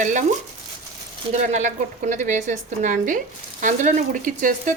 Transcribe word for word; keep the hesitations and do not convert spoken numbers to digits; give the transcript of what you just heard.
బెల్లము ఇందులో నలగొట్టుకున్నది వేసేస్తున్నా అండి. అందులోనే ఉడికిచ్చేస్తే.